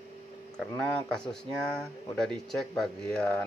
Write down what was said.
Karena kasusnya udah dicek bagian